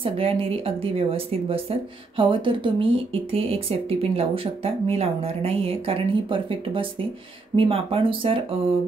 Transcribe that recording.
सगळ्या निरी अगदी व्यवस्थित बसतात. हवं तर तुम्ही इथे एक सेफ्टी पिन लावू शकता, मी लावणार नाही आहे कारण ही परफेक्ट बसते. मी मापानुसार.